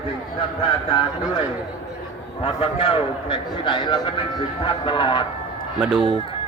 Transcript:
ถึงท่านพระอาจารย์ด้วย พรพระแก้วแข่งที่ไหนเราก็นึกถึงท่านตลอด มาดู